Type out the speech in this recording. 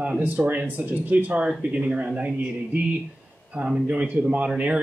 Historians such as Plutarch, beginning around 98 AD, and going through the modern era.